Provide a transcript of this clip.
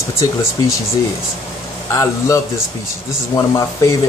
Particular species is. I love this species. This is one of my favorite.